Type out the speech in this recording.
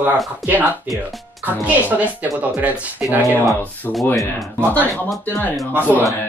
かっけえなっていう。かっけえ人ですってことをとりあえず知っていただければ。すごいね。股にはまってないね。まあそうだね。